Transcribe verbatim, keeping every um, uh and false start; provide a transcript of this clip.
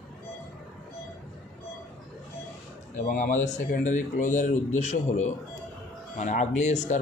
এবং আমাদের সেকেন্ডারি ক্লোজারের উদ্দেশ্য হলো মানে আগলি স্কার।